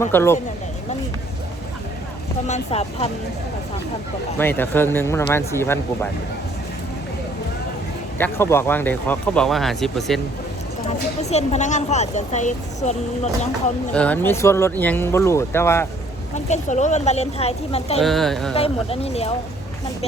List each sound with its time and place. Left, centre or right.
0.0 s speech: centre
2.5 s speech: left
4.4 s speech: centre
8.2 s speech: centre
10.8 s speech: left
13.9 s speech: centre
16.3 s speech: left
18.0 s speech: centre
18.5 s speech: left